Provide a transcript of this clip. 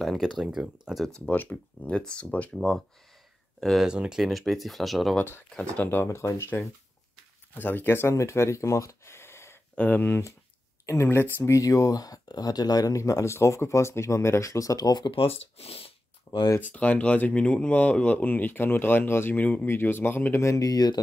Kleine Getränke. Also zum Beispiel, jetzt zum Beispiel mal so eine kleine Speziflasche oder was, kannst du dann da mit reinstellen. Das habe ich gestern mit fertig gemacht. In dem letzten Video hat ja leider nicht mehr alles draufgepasst, nicht mal mehr der Schluss hat draufgepasst, weil es 33 Minuten war und ich kann nur 33 Minuten Videos machen mit dem Handy hier.